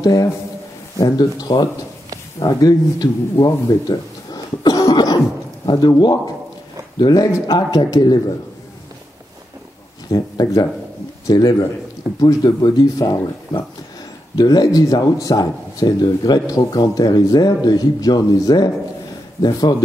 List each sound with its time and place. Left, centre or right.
0.0 s a man's voice: left
10.0 s speech: left